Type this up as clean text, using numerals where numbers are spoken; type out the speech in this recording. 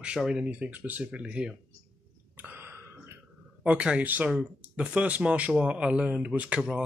Showing anything specifically here. Okay, so the first martial art I learned was karate.